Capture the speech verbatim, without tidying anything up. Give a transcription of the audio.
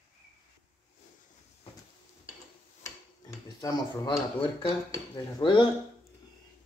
Empezamos a aflojar la tuerca de la rueda.